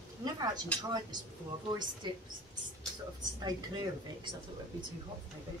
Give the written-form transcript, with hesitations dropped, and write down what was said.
I've never actually tried this before. I've always sort of stayed clear of it because I thought it would be too hot for me, but it